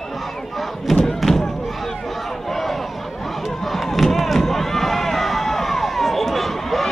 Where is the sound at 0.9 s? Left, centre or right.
Centre.